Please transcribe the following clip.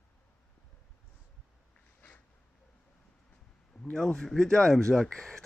Ja wiedziałem, że jak